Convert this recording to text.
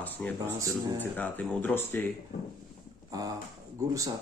Básně, prostě různý citáty, moudrosti. A guru sa.